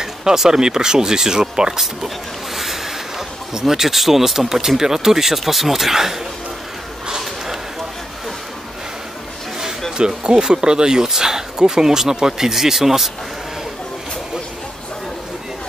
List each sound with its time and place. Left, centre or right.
0.0 s speech: centre
2.5 s a sound: centre
3.5 s speech: centre
9.9 s speech: right; by 13.1 s centre